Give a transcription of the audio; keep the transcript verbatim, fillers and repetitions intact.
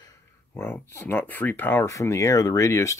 Well, it's not free power from the air. The radio